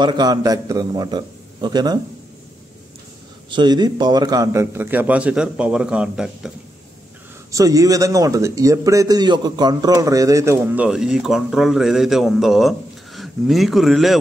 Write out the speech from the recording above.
Power contactor అనమాట. ఓకేనా? So ఇది power contactor, capacitor power contactor. So ఈ విధంగా ఉంటుంది. ఎప్పుడైతే ఈ యొక్క కంట్రోలర్ ఏదైతే ఉందో, ఈ కంట్రోలర్ ఏదైతే ఉందో నీకు రిలే